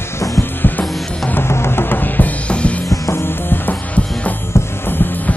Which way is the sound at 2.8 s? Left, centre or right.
Left.